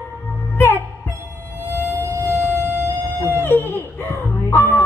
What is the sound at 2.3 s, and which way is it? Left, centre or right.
Music, right.